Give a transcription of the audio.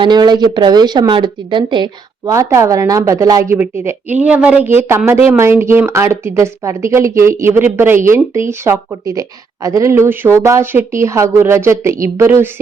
ಮನೆಯೊಳಗೆ ಪ್ರವೇಶ ಮಾಡುತ್ತಿದ್ದಂತೆ ವಾತಾವರಣ ಬದಲಾಗಿಬಿಟ್ಟಿದೆ. ಇಲ್ಲಿಯವರೆಗೆ ತಮ್ಮದೇ ಮೈಂಡ್ ಗೇಮ್ ಆಡುತ್ತಿದ್ದ ಸ್ಪರ್ಧಿಗಳಿಗೆ ಇವರಿಬ್ಬರ ಎಂಟ್ರಿ ಶಾಕ್ ಕೊಟ್ಟಿದೆ. ಅದರಲ್ಲೂ ಶೋಭಾ ಶೆಟ್ಟಿ ಹಾಗೂ ರಜತ್ ಇಬ್ಬರೂ.